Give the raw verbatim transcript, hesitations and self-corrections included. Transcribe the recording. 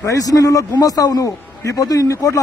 Rice మిల్లులో గుమ్మస్తావు నువ్వు. ఈ పొద్దు ఇన్ని కోట్ల.